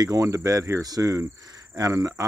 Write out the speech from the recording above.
Going to bed here soon, and I